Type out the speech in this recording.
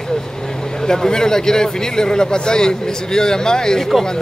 La primera la quiere definir, le erró la patada y me sirvió de más. Y después cuando